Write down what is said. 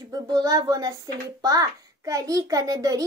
Би була вона сліпа, каліка, недоріка.